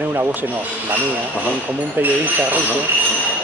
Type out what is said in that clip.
Una voz en off, la mía, como un periodista ruso.